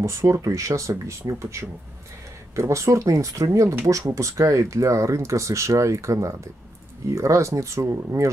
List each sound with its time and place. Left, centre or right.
0.0 s speech: right